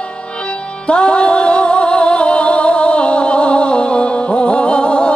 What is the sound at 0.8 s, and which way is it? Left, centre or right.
Music, left.